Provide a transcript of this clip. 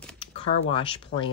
car wash plan.